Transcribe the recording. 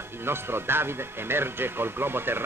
Il nostro Davide emerge col globo terracqueo.